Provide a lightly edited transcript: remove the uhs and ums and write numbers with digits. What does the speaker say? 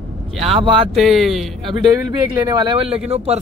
क्या बात है. अभी डेविल भी एक लेने वाला है, लेकिन वो.